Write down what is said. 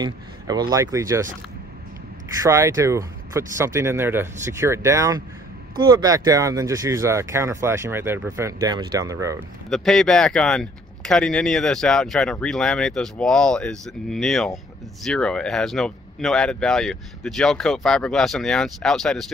I will likely just try to put something in there to secure it down, glue it back down, and then just use a counter flashing right there to prevent damage down the road. The payback on cutting any of this out and trying to relaminate this wall is nil, zero. It has no added value. The gel coat fiberglass on the outside is still